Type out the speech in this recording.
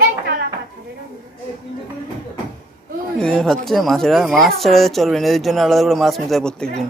খাচ্ছে মাছেরা, মাছ ছাড়া এদের চলবে না, এদের জন্য আলাদা করে মাছ নিতে হয় প্রত্যেক দিন।